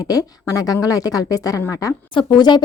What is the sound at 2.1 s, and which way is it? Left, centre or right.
Speech, left.